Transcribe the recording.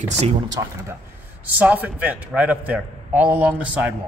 Can see what I'm talking about. Soffit vent right up there, all along the sidewall.